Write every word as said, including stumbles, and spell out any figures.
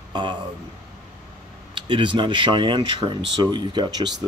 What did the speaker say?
Um, it is not a Cheyenne trim, so you've got just the